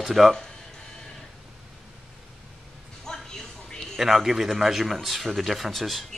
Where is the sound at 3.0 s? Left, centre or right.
Centre.